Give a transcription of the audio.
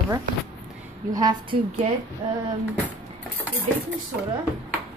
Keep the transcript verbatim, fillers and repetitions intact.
You have to get um, your baking soda.